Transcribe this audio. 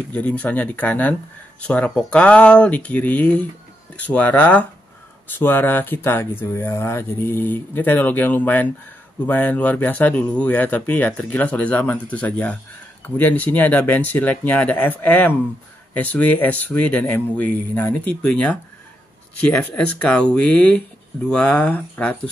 Jadi misalnya di kanan suara vokal, di kiri suara suara kita gitu ya. Jadi ini teknologi yang lumayan lumayan luar biasa dulu ya, tapi ya tergilas oleh zaman tentu saja. Kemudian di sini ada band selectnya, ada FM, SW, SW, dan MW. Nah, ini tipenya CFS KW 200.